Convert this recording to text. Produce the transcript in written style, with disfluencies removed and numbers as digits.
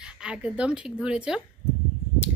একদম ঠিক ধরেছ।